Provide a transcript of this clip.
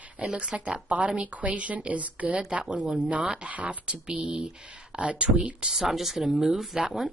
It looks like that bottom equation is good. That one will not have to be tweaked, so I'm just going to move that one.